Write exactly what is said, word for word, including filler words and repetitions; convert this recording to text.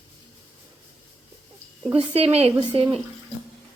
गुस्से में, गुस्से में.